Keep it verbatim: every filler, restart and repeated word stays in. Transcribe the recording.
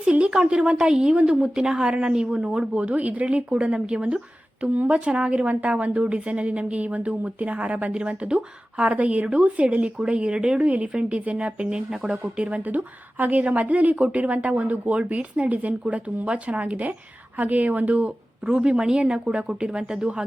ಇಲ್ಲಿ ಕಾಣ್ತಿರುವಂತಹ ಈ ಒಂದು ಮುತ್ತಿನ ಹಾರನ ನೀವು ನೋಡ್ಬೋದು. ಇದರಲ್ಲಿ ಕೂಡ ನಮಗೆ ಒಂದು ತುಂಬ ಚೆನ್ನಾಗಿರುವಂತಹ ಒಂದು ಡಿಸೈನಲ್ಲಿ ನಮಗೆ ಈ ಒಂದು ಮುತ್ತಿನ ಹಾರ ಬಂದಿರುವಂಥದ್ದು. ಹಾರದ ಎರಡೂ ಸೈಡಲ್ಲಿ ಕೂಡ ಎರಡೆರಡು ಎಲಿಫೆಂಟ್ ಡಿಸೈನ್ನ ಪೆಂಡೆಂಟ್ನ ಕೂಡ ಕೊಟ್ಟಿರುವಂಥದ್ದು. ಹಾಗೆ ಇದರ ಮಧ್ಯದಲ್ಲಿ ಕೊಟ್ಟಿರುವಂತಹ ಒಂದು ಗೋಲ್ಡ್ ಬೀಡ್ಸ್ನ ಡಿಸೈನ್ ಕೂಡ ತುಂಬ ಚೆನ್ನಾಗಿದೆ. ಹಾಗೆ ಒಂದು ರೂಬಿ ಮಣಿಯನ್ನು ಕೂಡ ಕೊಟ್ಟಿರುವಂಥದ್ದು. ಹಾಗೆ.